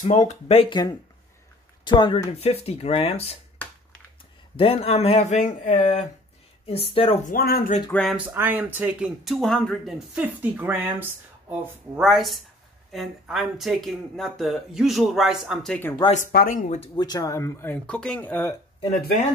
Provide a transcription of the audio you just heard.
Smoked bacon, 250 grams. Then I'm having, instead of 100 grams, I am taking 250 grams of rice. And I'm taking not the usual rice, I'm taking rice pudding, which I'm cooking in advance.